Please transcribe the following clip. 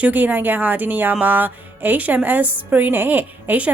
UK နိုင်ငံဟာဒီနေရာမှာ HMS Spray နဲ့